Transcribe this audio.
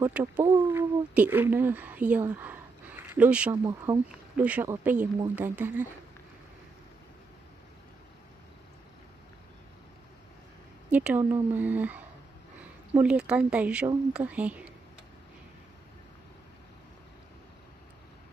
Có cho bố tiểu nữa giờ lúc sau một không lúc sau ở bây giờ muốn tàn ta đó như trâu nó mà muốn liệt cân tại rong có hè.